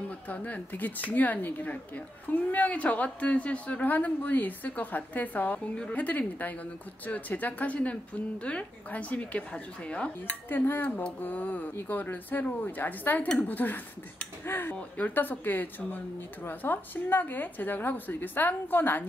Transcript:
지금부터는 되게 중요한 얘기를 할게요. 분명히 저 같은 실수를 하는 분이 있을 것 같아서 공유를 해드립니다. 이거는 굿즈 제작하시는 분들 관심 있게 봐주세요. 이 스텐 하얀 머그 이거를 새로 이제 아직 사이트에는 못 올렸는데 15개 주문이 들어와서 신나게 제작을 하고 있어요. 이게 싼 건 아니.